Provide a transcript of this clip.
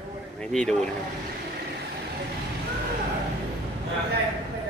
ให้พี่ดูนะครับ